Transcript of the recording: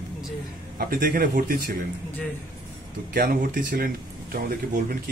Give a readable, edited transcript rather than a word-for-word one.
জি। আপনি তো এখানে ভর্তি ছিলেন। জি। তো কেন ভর্তি ছিলেন একটু আমাদেরকে বলবেন কি?